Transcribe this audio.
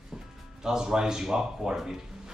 It does raise you up quite a bit.